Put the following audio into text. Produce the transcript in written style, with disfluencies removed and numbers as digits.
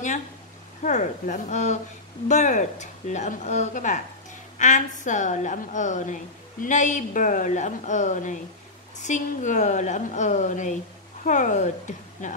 Nhá. Heard là âm ơ, bird là âm ơ các bạn. Answer là âm ờ này, neighbor là âm ờ này, singer là âm ờ này, heard là.